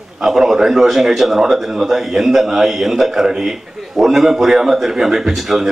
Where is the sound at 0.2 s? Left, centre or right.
Centre.